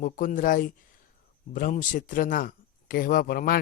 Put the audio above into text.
મુકુંદરાય બ્રહ્મક્ષેત્રના કહેવા પ્રમાણે.